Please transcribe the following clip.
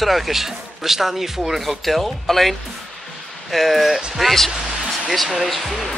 Truikers, we staan hier voor een hotel. Alleen, er is geen reservering.